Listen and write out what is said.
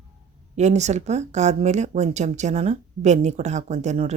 ಎಣ್ಣೆ ಸ್ವಲ್ಪ ಕಾದ್ಮೇಲೆ ಒಂದು ಚಮಚ ನಾನು ಬೆಣ್ಣೆ ಕೂಡ ಹಾಕ್ಕೊಂತೇನೆ ನೋಡಿರಿ.